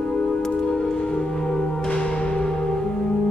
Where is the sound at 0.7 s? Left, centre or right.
Centre.